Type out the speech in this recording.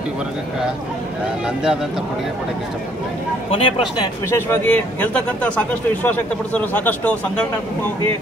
ವರ್ಗಕ್ಕೆ ನಂದೇ ಆದಂಥ ಕೊಡುಗೆ ಕೊಡೋಕ್ಕೆ ಇಷ್ಟಪಡ್ತೇನೆ. ಕೊನೆಯ ಪ್ರಶ್ನೆ, ವಿಶೇಷವಾಗಿ ಗೆಲ್ತಕ್ಕಂಥ ಸಾಕಷ್ಟು ವಿಶ್ವಾಸ ವ್ಯಕ್ತಪಡಿಸಲು ಸಾಕಷ್ಟು ಸಂಘಟನಾತ್ಮಕವಾಗಿ.